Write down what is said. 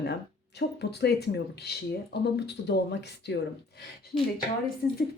Çok mutlu etmiyor bu kişiyi ama mutlu da olmak istiyorum. Şimdi çaresizlik.